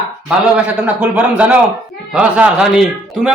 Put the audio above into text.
ভালোবাসা তোমরা ফুল ফরম জানো? হ্যাঁ স্যার, জানি। তুমি।